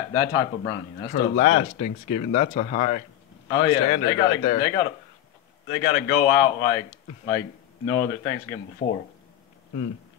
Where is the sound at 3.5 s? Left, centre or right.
Centre.